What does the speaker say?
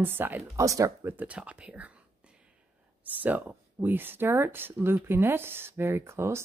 Side. I'll start with the top here. So we start looping it very close.